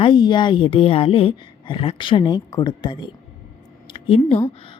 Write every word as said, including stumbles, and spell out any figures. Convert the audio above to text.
ತಾಯಿಯ ಎದೆಹಾಲೇ ರಕ್ಷಣೆ ಕೊಡುತ್ತದೆ. ಇನ್ನು.